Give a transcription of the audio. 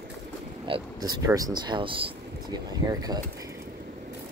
At this person's house to get my hair cut.